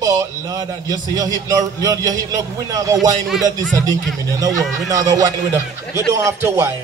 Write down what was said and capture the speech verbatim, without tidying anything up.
Lord, and you see your hip no, your, your hip no, we not gonna wine with that this a dinky minion. No worry, we not gonna wine with that. You don't have to wine.